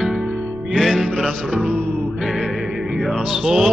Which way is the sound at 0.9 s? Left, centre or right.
Right.